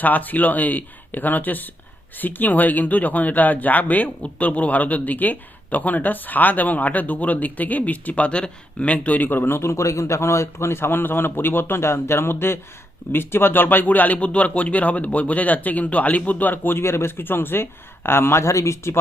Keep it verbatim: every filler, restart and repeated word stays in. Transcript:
সাত শিলং, এই এখানে হচ্ছে সিকিম হয়ে কিন্তু যখন এটা যাবে উত্তর পূর্ব ভারতের দিকে, তখন এটা সাত এবং আটের দুপুরের দিক থেকে বৃষ্টিপাতের মেঘ তৈরি করবে। নতুন করে কিন্তু এখনও একটুখানি সামান্য সামান্য পরিবর্তন, যার মধ্যে বৃষ্টিপাত জলপাইগুড়ি, আলিপুরদুয়ার, কোচবিহার হবে বোঝা যাচ্ছে, কিন্তু আলিপুরদুয়ার, কোচবিহারের বেশ কিছু অংশে মাঝারি বৃষ্টিপাত।